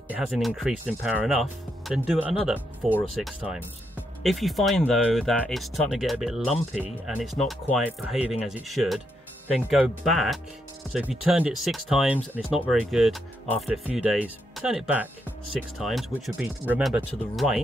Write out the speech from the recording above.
It hasn't increased in power enough, then do it another 4 or 6 times. If you find though that it's starting to get a bit lumpy and it's not quite behaving as it should, then go back. So if you turned it 6 times and it's not very good, after a few days, turn it back 6 times, which would be, remember, to the right.